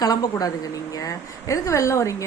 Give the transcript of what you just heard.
கிளம்பக்கூடாதுங்க. நீங்க எதுக்கு வெளில வரீங்க?